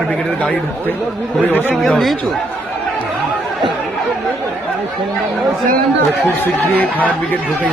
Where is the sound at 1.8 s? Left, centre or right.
Centre.